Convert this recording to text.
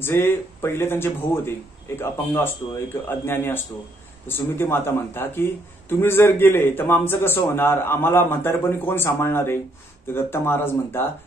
जे पहिले त्यांचे भाऊ होते, एक अपंग असतो, एक अज्ञानी असतो. तर सुनीती माता म्हणता की तुम्ही जर गेले तर मग आमचं कसं होणार, आम्हाला म्हातारपणी कोण सांभाळणार आहे? तर दत्त महाराज म्हणता.